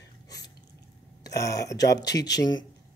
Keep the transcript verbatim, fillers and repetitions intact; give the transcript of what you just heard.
Uh, a job teaching.